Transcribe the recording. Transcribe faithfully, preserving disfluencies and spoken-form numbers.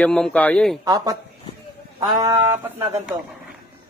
Yan, ma'am, kaya eh. Apat. Apat na ganito.